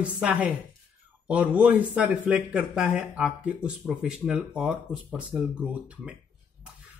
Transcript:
हिस्सा है और वो हिस्सा रिफ्लेक्ट करता है आपके उस प्रोफेशनल और उस पर्सनल ग्रोथ में।